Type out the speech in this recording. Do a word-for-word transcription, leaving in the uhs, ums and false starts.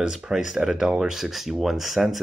Is priced at a dollar sixty-one cents.